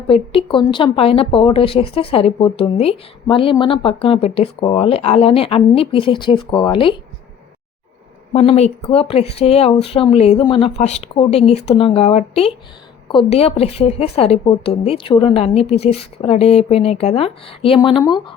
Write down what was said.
పెట్టి కొంచెం పైన పౌడర్ వేసేస్తే సరిపోతుంది. మళ్ళీ మనం పక్కన పెట్టేసుకోవాలి. అలానే అన్ని పీసెస్ చేసుకోవాలి. మనం ఎక్కువ ప్రెస్ చేయ అవసరం లేదు, మనం ఫస్ట్ కోటింగ్ ఇస్తున్నాం కాబట్టి కొద్దిగా ప్రెస్ చేస్తే సరిపోతుంది. చూడండి, అన్ని పీసెస్ రెడీ అయిపోయినాయి కదా. ఇక మనము